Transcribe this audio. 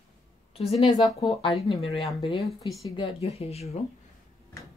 Tuzi neza ko ari nimero ya mbere yo ku ishyiga ryo hejuru.